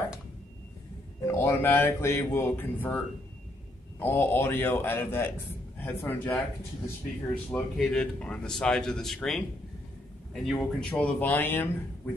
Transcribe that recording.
And automatically will convert all audio out of that headphone jack to the speakers located on the sides of the screen. And you will control the volume with